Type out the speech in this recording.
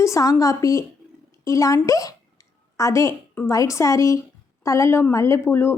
Song ఆపి ఇలా అంటే అదే వైట్ శారీ, తలలో మల్లెపూలు.